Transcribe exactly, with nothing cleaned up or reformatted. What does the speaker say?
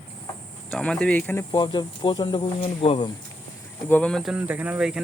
তো আমাদের এখানে প্রচণ্ড পরিমাণ গরম, গরমের জন্য দেখেন আমরা এখানে।